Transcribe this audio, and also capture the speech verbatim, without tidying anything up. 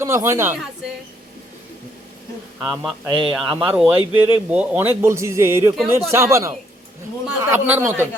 হয় না। আছে। আমার আমার ওয়াইফের অনেক বলছি যে এরকমের চা বানাও আপনার মতন।